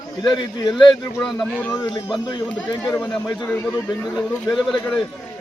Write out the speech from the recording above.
ಇದೇ ರೀತಿ ಎಲ್ಲೇ ಇದ್ರೂ ಕೂಡ ನಮ್ಮೂರಿನವರು ಇಲ್ಲಿಗೆ ಬಂದು ಈ ಒಂದು ಕೈಂಕರ್ಯವನ್ನು ಮೈಸೂರು ಇರ್ಬೋದು, ಬೆಂಗಳೂರು ಇರ್ಬೋದು, ಬೇರೆ ಬೇರೆ ಕಡೆ.